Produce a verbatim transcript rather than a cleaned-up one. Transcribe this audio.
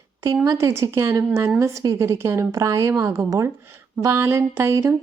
തിന്മ ത്യജിക്കാനും നന്മ സ്വീകരിക്കാനും പ്രായമാകുമ്പോൾ ബാലൻ തൈരും.